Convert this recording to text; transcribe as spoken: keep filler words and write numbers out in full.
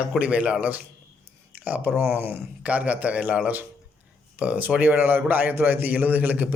கற்குடி வேளாளர், அப்புறம் கார்காத்த வேளாளர். இப்போ சோழிய வேளாளர் கூட ஆயிரத்தி தொள்ளாயிரத்தி எழுபதுகளுக்கு.